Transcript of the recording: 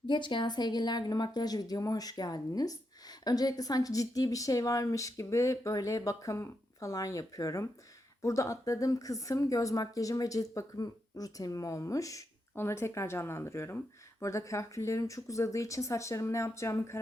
Geç gelen Sevgililer Günü makyaj videoma hoş geldiniz. Öncelikle sanki ciddi bir şey varmış gibi böyle bakım falan yapıyorum. Burada atladığım kısım göz makyajım ve cilt bakım rutinim olmuş. Onları tekrar canlandırıyorum. Bu arada kahküllerim çok uzadığı için saçlarımı ne yapacağımı karar